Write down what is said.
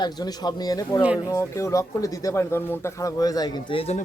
একজনই সব নিয়ে এনে পরে অন্য কেউ লক করলে দিতে পারেন, তখন মনটা খারাপ হয়ে যায় কিন্তু এই জন্য।